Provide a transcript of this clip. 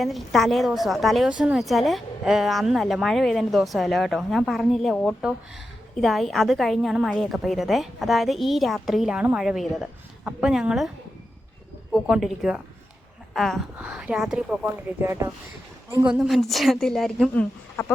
തലേ ദിവസമാണ്. തലേ ദിവസം എന്ന് വെച്ചാൽ അന്നല്ല, മഴ പെയ്തതിന്റെ ദിവസമല്ല കേട്ടോ. ഞാൻ പറഞ്ഞില്ലേ ഓട്ടോ ഇതായി, അത് കഴിഞ്ഞാണ് മഴയൊക്കെ പെയ്തത്. അതായത് ഈ രാത്രിയിലാണ് മഴ പെയ്തത്. അപ്പോൾ ഞങ്ങൾ പോയിക്കൊണ്ടിരിക്കുക, രാത്രി പോയിക്കൊണ്ടിരിക്കുക കേട്ടോ. നിങ്ങൾക്കൊന്നും മനസ്സിലാകത്തില്ലായിരിക്കും. അപ്പം.